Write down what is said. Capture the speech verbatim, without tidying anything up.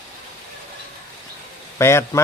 แปดมา